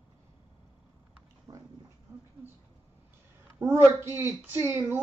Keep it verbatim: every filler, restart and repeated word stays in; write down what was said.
Rookie Team.